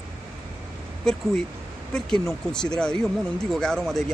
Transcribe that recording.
Per cui, perché non considerare, io mo non dico che a Roma deve